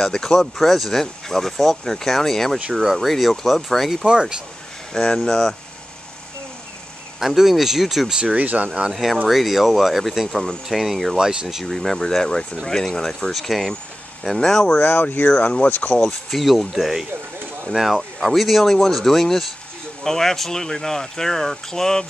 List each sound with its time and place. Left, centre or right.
0.0 s speech: centre
2.7 s speech: centre
4.0 s speech: centre
4.9 s speech: centre
7.2 s speech: centre
8.2 s speech: right
8.9 s speech: centre
14.8 s speech: left
16.3 s speech: centre